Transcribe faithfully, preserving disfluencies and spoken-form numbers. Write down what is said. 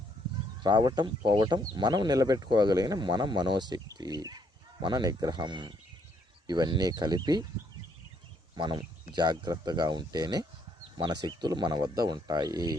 రావటం పోవటం మనం నిలబెట్టుకోగలిగిన మన మనోశక్తి, మన నిగ్రహం, ఇవన్నీ కలిపి మనం జాగ్రత్తగా ఉంటేనే మన శక్తులు మన వద్ద ఉంటాయి.